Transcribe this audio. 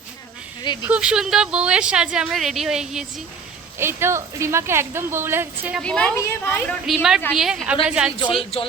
খুব সুন্দর বউয়ের সাজে আমরা রেডি হয়ে গিয়েছি। এই তো রিমাকে একদম বউ লাগছে। রিমার বিয়ে, আমরা যাচ্ছি।